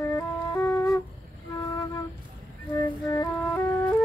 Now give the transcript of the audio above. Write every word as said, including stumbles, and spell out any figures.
(no speech)